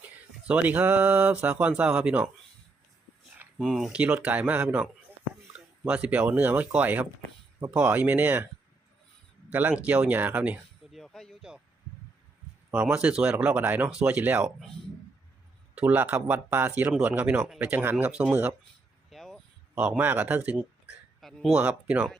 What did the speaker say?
สวัสดีครับ สาครเศร้าครับพี่น้อง ขี่รถไกลมากครับพี่น้อง ว่าสิไปเอาเนื้อมาก้อยครับมาพ่ออีแม่เนี่ย กำลังเกี่ยวหญ้าครับนี่ ตัวเดียวใครอยู่เจ้า ออกมาสวยๆหรอกเราก็ได้เนาะสวยจิแล้ว ทุละครับวัดป่าศรีลำดวนครับพี่น้องไปจังหันครับสมือครับ แถว ออกมากับทั้งถึง งัวครับพี่น้อง